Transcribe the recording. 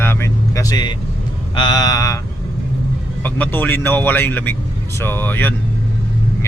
Namin kasi pag matulin, nawawala yung lamig. So yun.